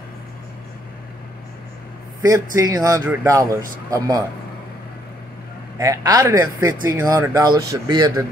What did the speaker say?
$1,500 a month. And out of that $1,500 should be a